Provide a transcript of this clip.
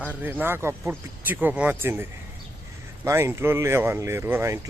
అరే నాకు అప్పుడు పిచ్చి కోపం వచ్చింది. నా ఇంట్లో వాళ్ళు ఏమనలేరు, నా ఇంట్లో.